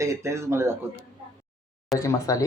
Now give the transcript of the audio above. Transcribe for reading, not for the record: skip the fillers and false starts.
घेतले तुम्हाला दाखवतो. त्याचे मसाले.